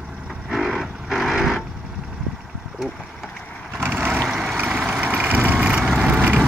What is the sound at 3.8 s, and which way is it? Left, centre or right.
Vehicle, right.